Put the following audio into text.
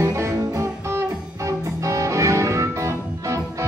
(no speech)